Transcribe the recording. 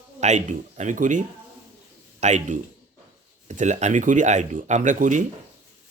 I do. আমি করি, I do. তাহলে আমি করি, I do. আমরা করি।